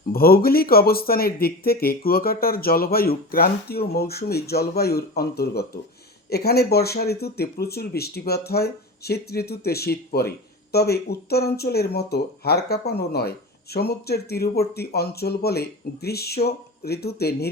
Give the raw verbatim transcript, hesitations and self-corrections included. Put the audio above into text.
ভৌগোলিক অবস্থানের দিক থেকে কুয়াকাটার জলবায়ু ক্রান্তীয় মৌসুমি জলবায়ুর অন্তর্গত। এখানে বর্ষা ঋতুতে প্রচুর বৃষ্টিপাত হয়, শীত ঋতুতে শীত পড়ে। তবে উত্তরাঞ্চলের মতো হাড় কাঁপানো নয়। সমুদ্রের তীরবর্তী অঞ্চল বলে গ্রীষ্ম ঋতুতে।